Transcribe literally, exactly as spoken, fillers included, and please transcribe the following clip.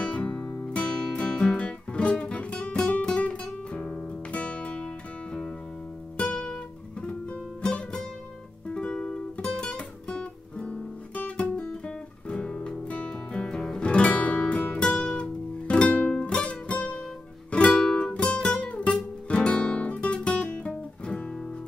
(no speech)